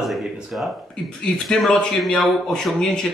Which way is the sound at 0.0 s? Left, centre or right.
Centre.